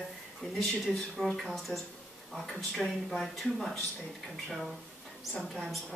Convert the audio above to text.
Initiatives for broadcasters are constrained by too much state control, sometimes.